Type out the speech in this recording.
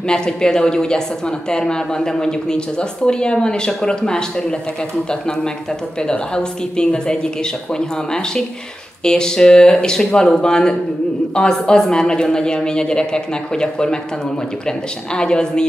Mert hogy például gyógyászat van a termálban, de mondjuk nincs az Astoriában, és akkor ott más területeket mutatnak meg, tehát ott például a housekeeping az egyik, és a konyha a másik, és hogy valóban az már nagyon nagy élmény a gyerekeknek, hogy akkor megtanul mondjuk rendesen ágyazni.